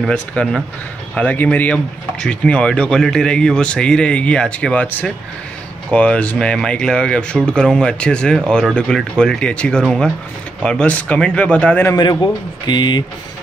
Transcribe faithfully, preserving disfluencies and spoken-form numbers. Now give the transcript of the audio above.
Invest करना। हालांकि मेरी अब जितनी ऑडियो क्वालिटी रहेगी वो सही रहेगी आज के बाद से, कॉज मैं माइक लगा के अब शूट करूँगा अच्छे से और ऑडियो क्वालिटी अच्छी करूँगा। और बस कमेंट पे बता देना मेरे को कि।